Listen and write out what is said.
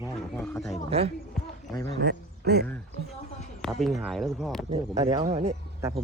พ่อเข้าใจผม นะ ไม่ นี่ ปลาปิงหายแล้วคุณพ่อเชื่อผม อ่ะเดี๋ยวเอาให้นี่แต่ผม